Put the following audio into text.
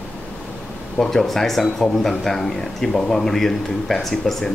พวกจบสายสังคมต่างๆเนี่ยที่บอกว่ามาเรียนถึง 80%